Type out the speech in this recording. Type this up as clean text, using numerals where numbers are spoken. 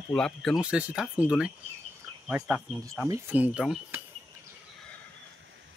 Pular, porque eu não sei se tá fundo, né? Mas tá fundo, está meio fundo, então.